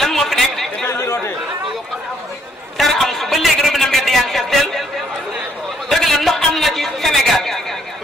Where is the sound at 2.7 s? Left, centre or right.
Centre.